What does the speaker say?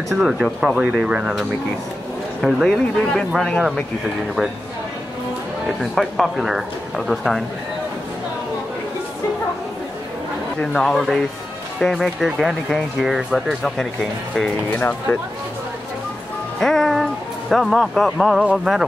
It's a little joke. Probably they ran out of Mickeys. Lately, they've been running out of Mickeys at Gingerbread. It's been quite popular of those kind. In the holidays, they make their candy canes here, but there's no candy canes. They announced it. And the mock-up model of Madame.